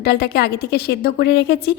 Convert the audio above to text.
ডালটাকে আগে থেকে সেদ্ধ করে রেখেছি।